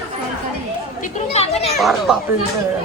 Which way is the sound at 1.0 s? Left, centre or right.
Left.